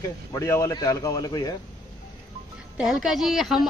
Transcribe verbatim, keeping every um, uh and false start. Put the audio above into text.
बढ़िया वाले तहलका वाले कोई है? तहलका जी हम।